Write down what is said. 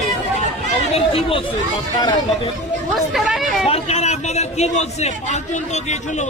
ওদের কি বলছে সরকার আপনাদের? বুঝতে পারি। সরকার আপনাদের কি বলছে? পাঁচজন তো গিয়েছিল।